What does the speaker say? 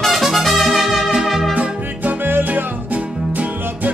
Mi Camelia, la